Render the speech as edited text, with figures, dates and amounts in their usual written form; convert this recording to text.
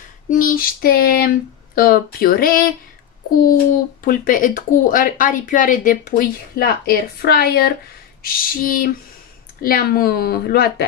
Niște piure cu aripioare de pui la air fryer și le-am luat pe